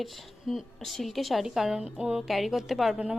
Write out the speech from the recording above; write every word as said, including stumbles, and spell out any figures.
সিল্কের শাড়ি, কারণ ও ক্যারি করতে পারবে না।